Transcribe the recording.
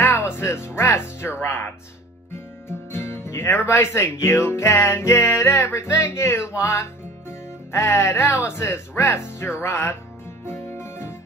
Alice's Restaurant. Everybody sing, you can get everything you want at Alice's Restaurant.